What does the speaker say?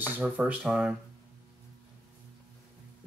This is her first time.